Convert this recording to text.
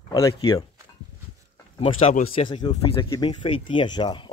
Olha aqui, ó. Vou mostrar a você essa que eu fiz aqui bem feitinha já.